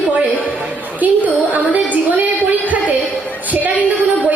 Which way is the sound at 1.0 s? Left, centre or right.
Right.